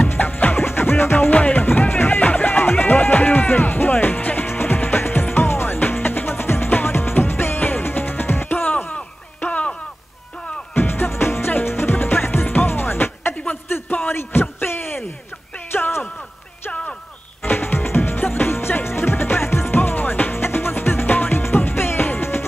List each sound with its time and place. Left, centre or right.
0.0 s music: left
1.3 s music: left
10.7 s music: left
13.7 s a sound: left
17.4 s music: left